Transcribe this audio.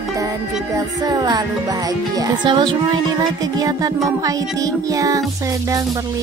dan juga selalu bahagia. Oke, sahabat semua, inilah kegiatan Mom Aiting yang sedang berlibur.